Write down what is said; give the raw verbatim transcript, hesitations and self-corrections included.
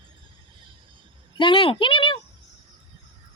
นั่งเร็วเมียวเมียวเมียว